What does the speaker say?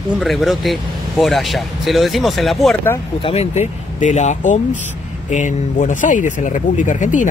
Un rebrote por allá. Se lo decimos en la puerta, justamente, de la OMS en Buenos Aires, en la República Argentina.